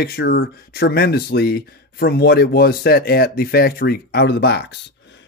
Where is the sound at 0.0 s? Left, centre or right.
Left.